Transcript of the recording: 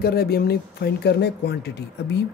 कर रहे हैं, अभी हमने फाइंड करना है क्वांटिटी। अभी।